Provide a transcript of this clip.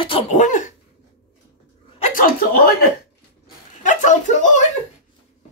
It turned on! It turned on! It turned on!